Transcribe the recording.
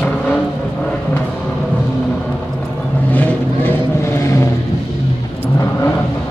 (no speech)